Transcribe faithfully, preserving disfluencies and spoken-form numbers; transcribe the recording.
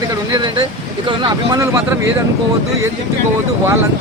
ఇక్కడ ఉండేది అంటే ఇక్కడ ఉన్న అభిమానులు మాత్రం ఏది అనుకోవద్దు, ఏది తిట్టుకోవద్దు. వాళ్ళంతా.